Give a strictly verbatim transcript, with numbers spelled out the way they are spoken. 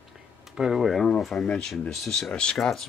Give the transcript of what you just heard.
By the way, I don't know if I mentioned this. This uh, Scott's